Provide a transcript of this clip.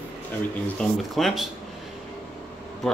Everything is done with clamps.